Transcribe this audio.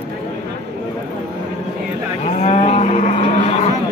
(no speech)